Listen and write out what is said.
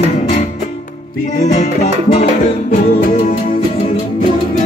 Vine de Tacuarembó, solo por